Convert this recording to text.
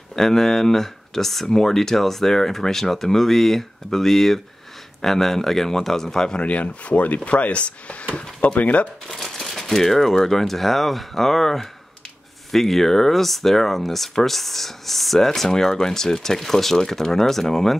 And then just more details there, information about the movie, I believe. And then again, 1,500 yen for the price. Opening it up, here we're going to have our figures there on this first set, and we are going to take a closer look at the runners in a moment.